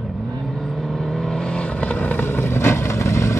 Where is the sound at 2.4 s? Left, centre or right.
Left.